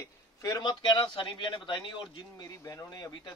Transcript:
फिर मत कहना सनी भैया ने बताई नहीं। और जिन मेरी बहनों ने अभी तक।